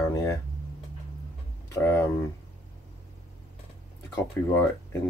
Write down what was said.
Down here, the copyright in